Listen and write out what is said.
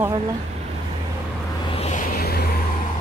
Orla.